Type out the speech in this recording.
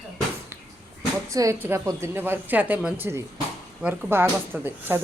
Work చేయొచ్చుగా పొద్దున్నే, work చేస్తే మంచిది, వర్క్ బాగా వస్తుంది. చదువు.